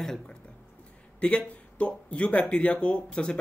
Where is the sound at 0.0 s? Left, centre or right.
Centre.